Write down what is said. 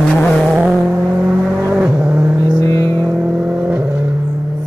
Ahí sí.